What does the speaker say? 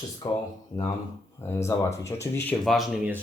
Wszystko nam załatwić. Oczywiście ważnym jest,